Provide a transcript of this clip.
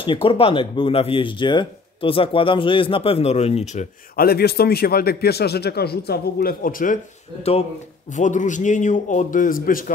Korbanek był na wjeździe, to zakładam, że jest na pewno rolniczy. Ale wiesz co mi się, Waldek, pierwsza rzecz, jaka rzuca w ogóle w oczy, to w odróżnieniu od Zbyszka.